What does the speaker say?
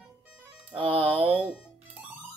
Oh.